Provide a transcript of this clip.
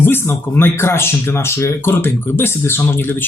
Висновком, найкращим для нашої коротенької бесіди, шановні глядачі.